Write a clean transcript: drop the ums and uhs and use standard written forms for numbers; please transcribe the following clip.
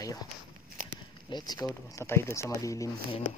Tayo. Let's go doon. Tayo doon sa malilim. Ayan.